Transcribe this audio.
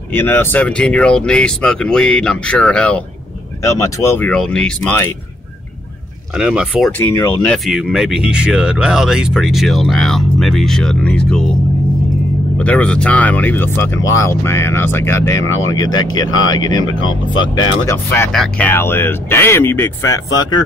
You know, 17-year-old niece smoking weed, and I'm sure hell, my 12-year-old niece might. I know my 14-year-old nephew, maybe he should. Well, he's pretty chill now. Maybe he shouldn't. He's cool. But there was a time when he was a fucking wild man. I was like, God damn it, I want to get that kid high, get him to calm the fuck down. Look how fat that cow is. Damn, you big fat fucker.